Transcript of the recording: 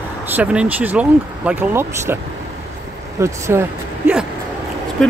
7 inches long, like a lobster. But yeah, it's been